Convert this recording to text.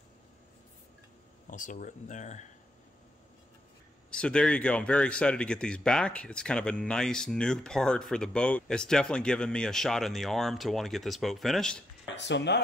Also written there. So there you go. I'm very excited to get these back. It's kind of a nice new part for the boat. It's definitely given me a shot in the arm to want to get this boat finished. So I'm not